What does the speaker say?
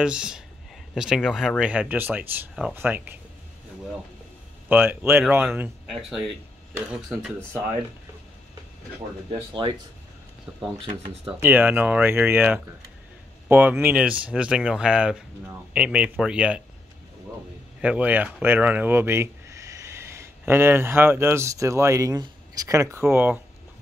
This thing don't really have just lights, I don't think. It will. But later on, actually, it hooks into the side for the dish lights, the functions and stuff. Yeah, I know, right here, yeah. Okay. Well, what I mean is, this thing don't have. No. Ain't made for it yet. It will be. It will, yeah. Later on, it will be. And then how it does the lighting, it's kind of cool.